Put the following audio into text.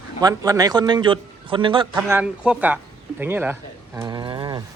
วันไหนคนหนึงหยุดคนหนึงก็ทำงานควบกะ อย่างนี้เหรอ